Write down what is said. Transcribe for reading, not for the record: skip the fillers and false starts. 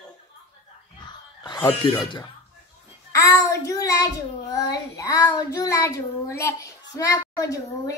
हाथी राजा। आओ झूला झूल, आओ झूला झूले, को झूले।